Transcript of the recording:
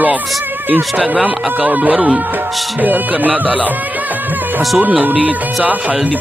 Blogs Instagram अकाउंटवरून share करण्यात आला असून नवरीचा हळदी.